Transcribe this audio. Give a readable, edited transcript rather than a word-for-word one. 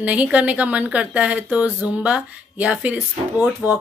नहीं करने का मन करता है तो जुम्बा या फिर स्पोर्ट वॉक।